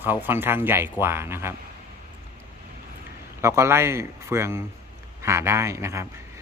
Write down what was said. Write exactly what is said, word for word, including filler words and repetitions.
เขาค่อนข้างใหญ่กว่านะครับ เราก็ไล่เฟือง หาได้นะครับ